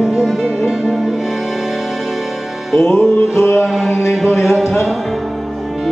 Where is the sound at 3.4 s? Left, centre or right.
Left.